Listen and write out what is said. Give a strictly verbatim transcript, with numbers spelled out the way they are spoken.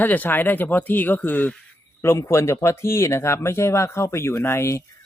ถ้าจะใช้ได้เฉพาะที่ก็คือ ลมควนเฉพาะที่นะครับ ไม่ใช่ว่าเข้าไปอยู่ใน